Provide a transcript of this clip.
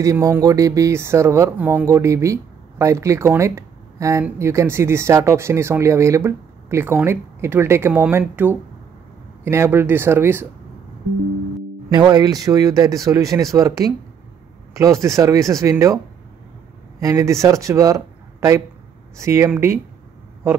The MongoDB server, MongoDB, right click on it and you can see the start option is only available. Click on it. It will take a moment to enable the service. Now I will show you that the solution is working. Close the services window and in the search bar type CMD or